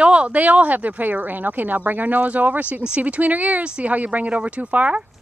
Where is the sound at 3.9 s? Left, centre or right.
Right.